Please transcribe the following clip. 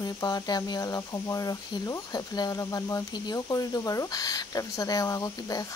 পাওঁতে আমি অলপ সময় ৰখিলোঁ। সেইফালে অলপমান মই ভিডিঅ' কৰিলোঁ বাৰু। তাৰপিছতে এওঁ আকৌ কিবা।